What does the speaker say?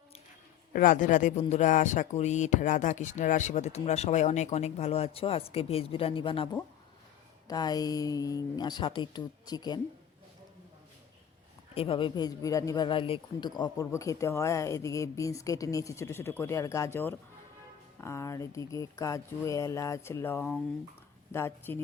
রাধে রাধে বন্ধুরা, আশা করি রাধা কৃষ্ণের আশীর্বাদে তোমরা সবাই অনেক অনেক ভালো আছো। আজকে ভেজ বিরিয়ানি বানাবো, তাই আর সাথে একটু চিকেন। এভাবে ভেজ বিরিয়ানি বানাইলে কিন্তু অপূর্ব খেতে হয়। আর এদিকে বিনস কেটে নিয়েছি ছোটো ছোটো করে, আর গাজর, আর এদিকে কাজু, এলাচ, লং, দারচিনি।